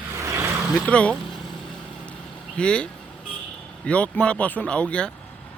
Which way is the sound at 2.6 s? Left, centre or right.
Centre.